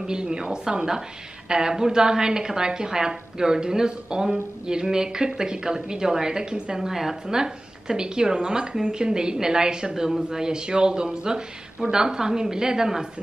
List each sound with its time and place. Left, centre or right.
0.0 s a woman's voice: centre